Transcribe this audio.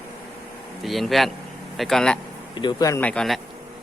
ใจะเย็นเพื่อน ไปก่อนละ ไปดูเพื่อนใหม่ก่อนละ